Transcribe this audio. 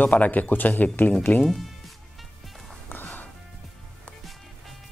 Para que escuchéis el clean clean.